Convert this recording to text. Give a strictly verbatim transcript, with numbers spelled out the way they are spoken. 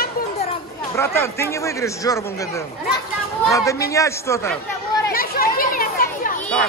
Братан, ты не выиграешь Джормунгандом. Надо менять что-то. Так.